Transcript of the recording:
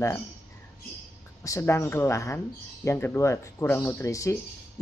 Sedang kelelahan, yang kedua kurang nutrisi.